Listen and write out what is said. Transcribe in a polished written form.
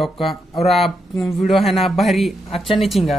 का और आप वीडियो है ना भारी अच्छा नहीं चिंगा।